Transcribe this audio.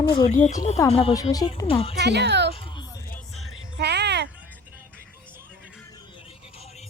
Ready হচ্ছিল, তো আমরা বসে বসে একটু নাচছিলাম। হ্যাঁ।